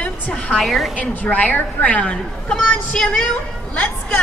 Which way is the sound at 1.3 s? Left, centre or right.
Left.